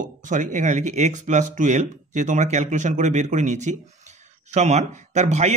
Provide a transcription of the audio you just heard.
Sorry, এখানে লিখি x plus 12, যেহেতু আমরা ক্যালকুলেশন করে বের করে নিয়েছি, সমান তার ভাইয়ের।